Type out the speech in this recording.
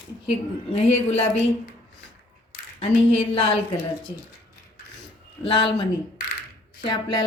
हे गुलाबी आणि हे लाल कलरचे लाल मणी असे आपल्याला.